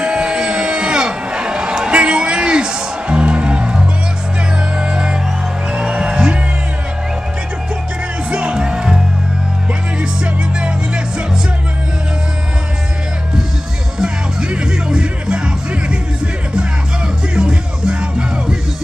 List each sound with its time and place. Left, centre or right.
0.0 s a sound: centre
4.7 s music: centre
8.3 s music: centre
13.9 s music: centre
17.4 s music: centre